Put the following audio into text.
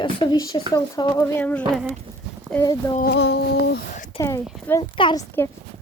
Osobiście są to wiem, że do tej wędkarskie.